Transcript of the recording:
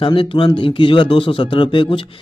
सामने तुरंत इंक्रीज हुआ 217 रुपये कुछ।